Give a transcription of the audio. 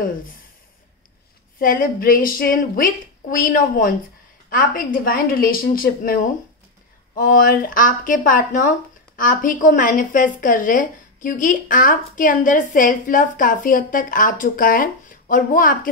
Celebration with Queen of Wands. आप एक divine relationship में हो और आपके पार्टनर आप ही को मैनिफेस्ट कर रहे हैं, क्योंकि आपके अंदर सेल्फ लव काफ़ी हद तक आ चुका है और वो आपके।